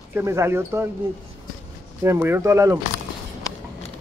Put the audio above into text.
Se me salió todo el... Se me murieron todas las lombrices.